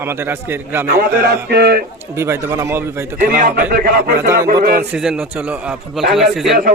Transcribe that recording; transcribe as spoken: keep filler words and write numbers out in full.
আমাদের আজকের গ্রামে আমাদের আজকে বিবাহিত বনাম অবিবাহিত খেলা হবে। আপনারা জানেন, বর্তমান সিজন হচ্ছে হলো আহ, ফুটবল খেলার সিজন।